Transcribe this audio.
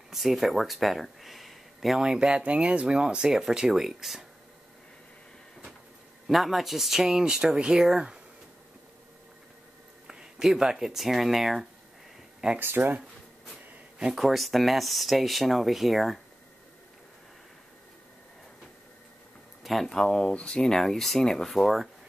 See if it works better. The only bad thing is we won't see it for 2 weeks. Not much has changed over here. A few buckets here and there. Extra. And of course the mess station over here. Tent poles, you know, you've seen it before.